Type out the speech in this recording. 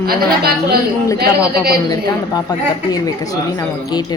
இவங்களுக்கு தான் பாப்பா பிறந்திருக்கு. அந்த பாப்பாவுக்கு தான் பேர் வைக்க சொல்லி நம்ம கேட்டு.